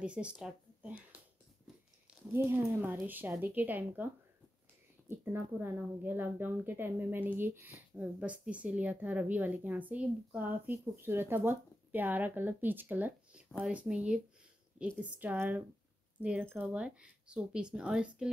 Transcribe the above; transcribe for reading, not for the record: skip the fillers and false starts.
से स्टार्ट करते हैं। ये है हमारी शादी के टाइम का, इतना पुराना हो गया। लॉकडाउन के टाइम में मैंने ये बस्ती से लिया था, रवि वाले के यहाँ से। ये काफ़ी खूबसूरत था, बहुत प्यारा colour, peach colour, और इसमें ये एक स्टार दे रखा हुआ है 100 पीस में। और इसके लिए।